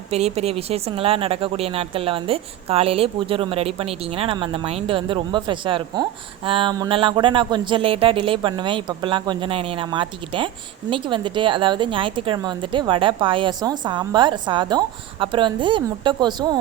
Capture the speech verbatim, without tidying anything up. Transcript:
பெரிய பெரிய விசேஷங்களாக நடக்கக்கூடிய நாட்களில் வந்து காலையிலேயே பூஜை ரூம் ரெடி பண்ணிட்டீங்கன்னா நம்ம அந்த மைண்டு வந்து ரொம்ப ஃப்ரெஷ்ஷாக இருக்கும். முன்னெல்லாம் கூட நான் கொஞ்சம் லேட்டாக டிலே பண்ணுவேன். இப்போப்பெல்லாம் கொஞ்சம் நான் என்னைய நான் மாற்றிக்கிட்டேன். இன்றைக்கி வந்துட்டு அதாவது ஞாயிற்றுக்கிழமை வந்துட்டு வடை, பாயாசம், சாம்பார் சாதம், அப்புறம் வந்து முட்டைக்கோசும்.